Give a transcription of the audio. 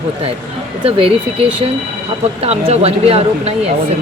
होत आहेत. त्याचं व्हेरिफिकेशन हा फक्त आमचा वन वे आरोप नाही आहे.